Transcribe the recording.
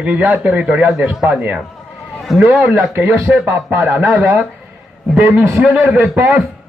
Integridad territorial de España. No habla, que yo sepa, para nada, de misiones de paz.